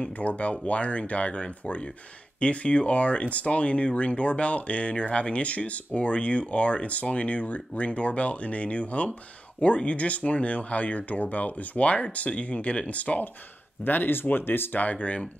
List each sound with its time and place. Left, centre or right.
0.0 s speech: left
13.8 s speech: left
14.8 s speech: left